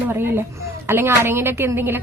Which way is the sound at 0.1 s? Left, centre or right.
Right.